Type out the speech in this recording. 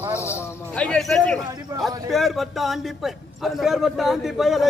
அப்பேற்பட்ட ஆண்டி பயலை.